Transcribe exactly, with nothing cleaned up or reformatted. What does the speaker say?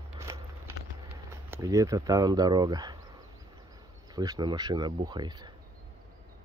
Где-то там дорога. Слышно, машина бухает.